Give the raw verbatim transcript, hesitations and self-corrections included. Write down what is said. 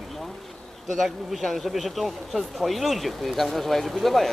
To tak myślałem sobie, że to są twoi ludzie, którzy zaangażowali do pilnowania.